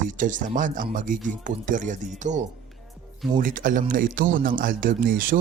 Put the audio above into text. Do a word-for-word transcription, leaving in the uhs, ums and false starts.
Richards naman ang magiging punteriya dito. Ngunit alam na ito ng AlDub Nation.